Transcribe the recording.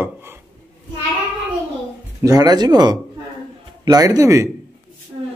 ଝାଡ଼ା ଯିବ? ଲାଇଟ୍ ଦେବି?